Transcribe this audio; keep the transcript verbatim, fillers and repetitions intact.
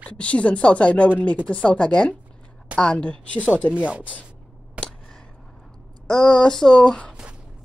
She's in South, so I know I wouldn't make it to South again. And she sorted me out. Uh, so.